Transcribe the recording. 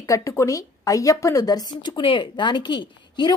కట్టుకుని అయ్యప్పను దర్శించుకునే దానికి.